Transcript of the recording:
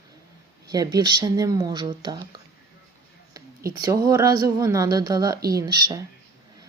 Я більше не можу так. І цього разу вона додала інше.